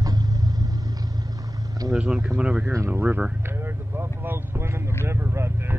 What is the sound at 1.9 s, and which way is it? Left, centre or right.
Speech, centre.